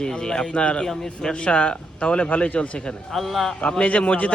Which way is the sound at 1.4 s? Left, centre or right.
Left.